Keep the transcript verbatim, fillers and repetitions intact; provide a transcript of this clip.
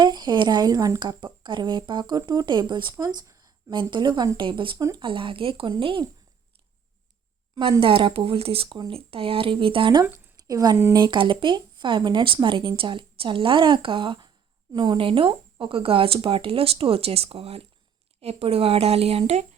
Hair oil one cup, కరివేపాకు two tablespoons, మెంతులు one table spoon, అలాగే కొన్ని మందార పువ్వులు తీసుకోండి. తయారీ విధానం: ఇవన్నీ కలిపి ఫైవ్ మినిట్స్ మరిగించాలి. చల్లారాక నూనెను ఒక గాజు బాటిల్లో స్టోర్ చేసుకోవాలి. ఎప్పుడు వాడాలి అంటే?